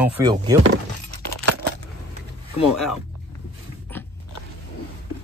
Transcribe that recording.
Don't feel guilty. Come on out.